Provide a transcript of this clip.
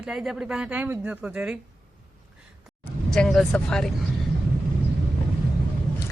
એટલે આજે આપણી પાસે ટાઈમ જ નહોતો જરી. જંગલ સફારી.